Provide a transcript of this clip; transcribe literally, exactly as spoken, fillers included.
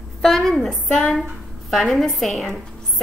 Fun in the sun, fun in the sand.